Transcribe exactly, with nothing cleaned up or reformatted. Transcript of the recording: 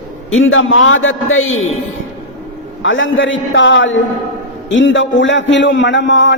இந்த மாதத்தை அலங்கரித்தால் இந்த உலகிலும் மனமான.